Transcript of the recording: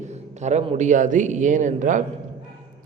தர முடியாது. ஏனென்றால்.